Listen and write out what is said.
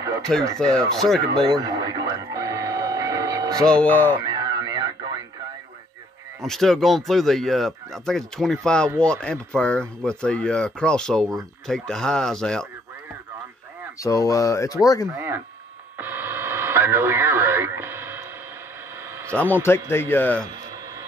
tooth circuit board. So I'm still going through the, I think it's a 25 watt amplifier with the crossover, take the highs out. So it's working. I know you're right. So I'm going to take the